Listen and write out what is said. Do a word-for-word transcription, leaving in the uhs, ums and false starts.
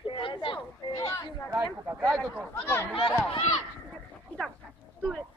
Graj, Kuba, graj do końca, spokojnie, na raz. I tak, tu jest.